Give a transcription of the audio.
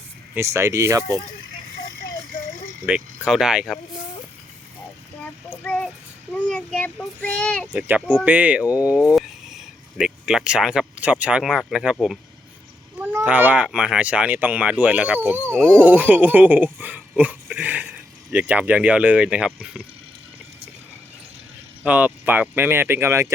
นิสัยดีครับผม เด็กเข้าได้ครับ อยากจับปูเป้โอ้ เด็กรักช้างครับ ชอบช้างมากนะครับผม ถ้าว่ามาหาช้างนี่ต้องมาด้วยแล้วครับผม โอ้โห อยากจับอย่างเดียวเลยนะครับ ก็ฝากแม่ๆเป็นกำลังใจ